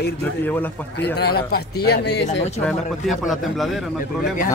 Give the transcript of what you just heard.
Yo aquí llevo las pastillas. Trae las pastillas, me dice. Trae las pastillas para la tembladera, no hay problema.